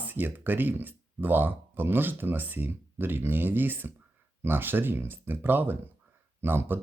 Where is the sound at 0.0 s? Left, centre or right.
Right.